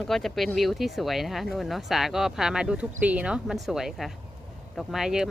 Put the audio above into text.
ก็จะเป็นวิวที่สวยนะคะนู่นเนาะสาก็พามาดูทุกปีเนาะมันสวยค่ะ ดอกไม้เยอะ